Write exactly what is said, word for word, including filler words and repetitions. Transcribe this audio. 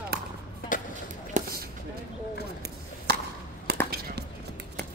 Nine four one.